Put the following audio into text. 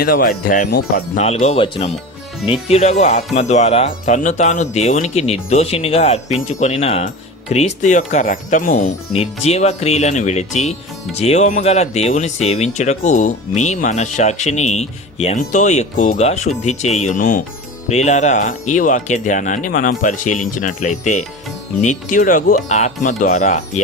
8వ అధ్యాయము 14వ వచనము. నిత్యుడగు ఆత్మ ద్వారా తన్ను తాను దేవునికి నిర్దోషినిగా అర్పించుకొనిన క్రీస్తు యొక్క రక్తము నిర్జీవ క్రియలను విడిచి జీవము గల దేవుని సేవించుటకు మీ మనస్సాక్షిని ఎంతో ఎక్కువగా శుద్ధి చేయును. ప్రియులారా, ఈ వాక్య ధ్యానాన్ని మనం పరిశీలించినట్లయితే నిత్యుడగు ఆత్మ ద్వారా.